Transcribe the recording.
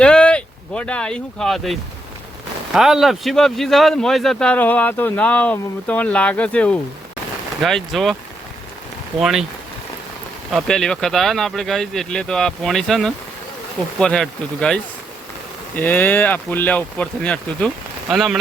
એ ગોડા, આઈ શું ખાવા જઈશ? હા, લપસી બપસી જવા મોય જતા રહો. આ તો ના તો મને લાગે છે એવું. ગાઈસ, જો પોણી આ પહેલી વખત આવ્યા ને આપણે ગાઈસ, એટલે તો આ પોણી છે ને ઉપર હેડતું હતું ગાઈસ. એ આ પુલ્યા ઉપર થઈને હેડતું હતું અને હમણાં.